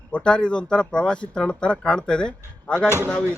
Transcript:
ಒಟ್ಟಾರೆ ಇದೊಂಥರ ಪ್ರವಾಸಿ ತಾಣ ಥರ ಕಾಣ್ತಾ ಇದೆ. ಹಾಗಾಗಿ ನಾವು ಈ